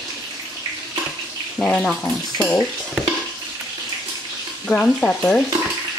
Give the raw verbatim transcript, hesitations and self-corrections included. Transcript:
Meron akong salt, ground pepper,